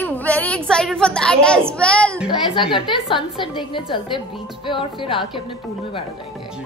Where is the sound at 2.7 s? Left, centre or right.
Centre.